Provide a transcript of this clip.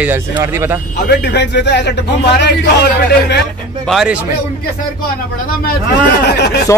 Jersey मार दी बता। अबे डिफेंस में तो ऐसा टप्पू मारा है हॉस्पिटल में बारिश में। उनके सर को आना पड़ा था मैच।